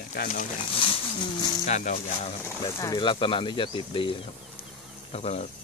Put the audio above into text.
ก้านดอกยาว ก้านดอกยาวครับแต่ทุเรียนลักษณะนี้จะติดดีครับ ลักษณะ